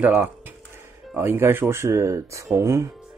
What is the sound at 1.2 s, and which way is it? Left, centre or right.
Speech, right.